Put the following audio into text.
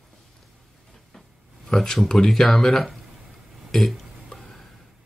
Faccio un po' di camera e.